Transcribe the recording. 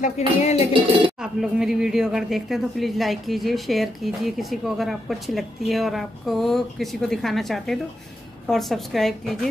मतलब कि नहीं है, लेकिन आप लोग मेरी वीडियो अगर देखते हैं तो प्लीज़ लाइक कीजिए, शेयर कीजिए किसी को अगर आपको अच्छी लगती है और आपको किसी को दिखाना चाहते हैं तो, और सब्सक्राइब कीजिए।